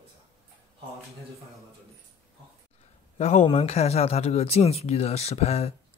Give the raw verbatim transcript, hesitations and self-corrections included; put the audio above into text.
好，今天就分享到这里。好，然后我们看一下它这个近距离的实拍。